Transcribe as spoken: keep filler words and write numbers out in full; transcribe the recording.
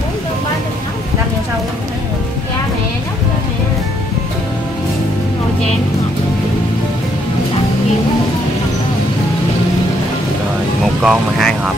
Đâm vô sâu lắm. Ra nè, nhóc ra nè. Ngồi chèn ngọt. Rồi một con mà hai hộp.